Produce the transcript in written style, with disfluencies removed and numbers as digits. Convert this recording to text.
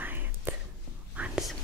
Once.